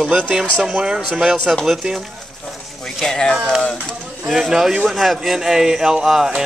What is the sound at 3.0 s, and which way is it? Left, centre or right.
Speech, centre.